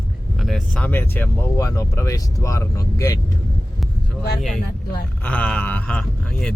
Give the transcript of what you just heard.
અને સામે છે મહુવાનો પ્રવેશ દ્વારનો ગેટ. જો અહીંયા. દ્વારકાનાથ દ્વાર. હા, અહીંયા.